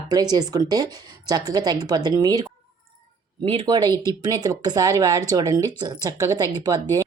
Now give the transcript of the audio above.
Apply చేసుకుంటే చక్కగా తగ్గిపోద్ది. మీరు కూడా ఈ టిప్ని అయితే ఒక్కసారి వాడి చూడండి, చక్కగా తగ్గిపోద్ది.